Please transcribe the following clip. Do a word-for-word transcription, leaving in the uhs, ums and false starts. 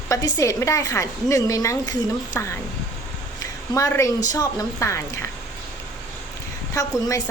ปฏิเสธไม่ได้ค่ะหนึ่งในนั้นคือน้ำตาล มะเร็งชอบน้ำตาลค่ะ ถ้าคุณไม่